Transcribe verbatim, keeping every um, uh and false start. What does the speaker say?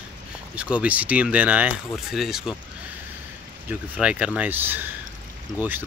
इसको अभी स्टीम देना है और फिर इसको जो कि फ्राई करना है इस गोश्त।